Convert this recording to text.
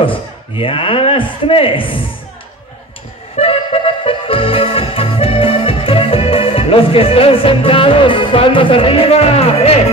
Y a las tres. Los que están sentados, palmas arriba.